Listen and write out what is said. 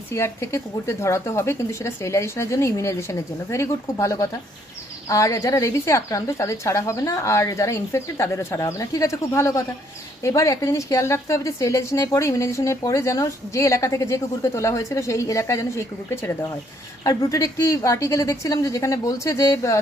CR থেকে কুকুরদের ধরাতে হবে, কিন্তু সেটা স্টেরিলাইজেশনের জন্য, ইমিউনাইজেশনের জন্য। ভেরি গুড, খুব ভালো কথা। আর যারা রেবিসে আক্রান্ত তাদের ছাড়া হবে না, আর যারা ইনফেক্টেড তাদেরও ছাড়া হবে না। ঠিক আছে, খুব ভালো কথা। এবার একটা জিনিস খেয়াল রাখতে হবে যে স্টেরিলাইজেশনের পরে, ইমিউনাইজেশনের পরে যেন যে এলাকা থেকে যে কুকুরকে তোলা হয়েছিল সেই এলাকায় যেন সেই কুকুরকে ছেড়ে দেওয়া হয়। আর ব্রুটের একটি আর্টিকেলে দেখছিলাম যে যেখানে বলছে যে